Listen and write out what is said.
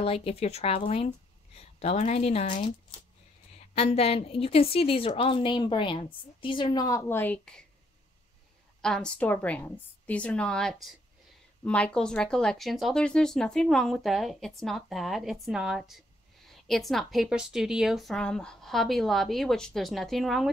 Like if you're traveling, $1.99. And then you can see these are all name brands. These are not like store brands. These are not Michael's Recollections. Although there's nothing wrong with that. It's not that. It's not Paper Studio from Hobby Lobby, which there's nothing wrong with.